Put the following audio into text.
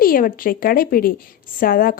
வேண்டியவற்றை கடைபிடி. சதா.